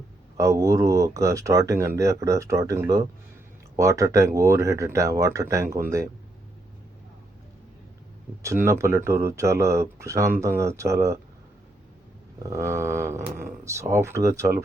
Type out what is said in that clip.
ఆ ఊరు ఒక స్టార్టింగ్ అండి. అక్కడ స్టార్టింగ్లో water tank, over head water tank ఉంది. చిన్న పల్లెటూరు, చాలా ప్రశాంతంగా, చాలా సాఫ్ట్గా, చాలా.